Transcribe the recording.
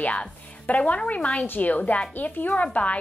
But I want to remind you that if you're a buyer